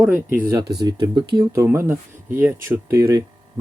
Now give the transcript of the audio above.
І взяти звідти биків, то в мене є 4.